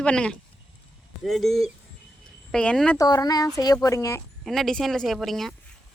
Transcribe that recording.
பண்ணுங்க. ரெடி. இப்போ என்ன தோரணம் செய்ய போகிறீங்க? என்ன டிசைனில் செய்ய போகிறீங்க?